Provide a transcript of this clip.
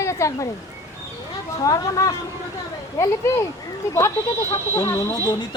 গেছে একবারে সর্বনাশ। এ লিপি, তুই ঘর ঢুকে তো সব কিছু। তোর ননদ।